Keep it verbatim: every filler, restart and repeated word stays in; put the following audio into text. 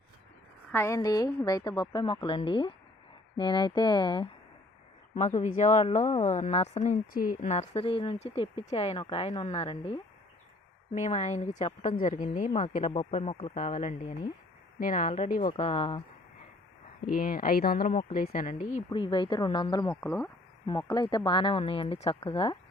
Hi అండి, ఇవైతే బొప్పాయి మొక్కలండి. నేనైతే మాకు విజయవాడలో నర్సరీ నుంచి నర్సరీ నుంచి తెప్పించి ఆయన ఒక ఆయన ఉన్నారండి. మేము ఆయనకి చెప్పడం జరిగింది, మాకు ఇలా బొప్పాయి మొక్కలు కావాలండి అని. నేను ఆల్రెడీ ఒక ఏ ఐదు వందల మొక్కలు వేసానండి. ఇప్పుడు ఇవైతే రెండు వందల మొక్కలు. మొక్కలు అయితే బాగానే ఉన్నాయండి చక్కగా.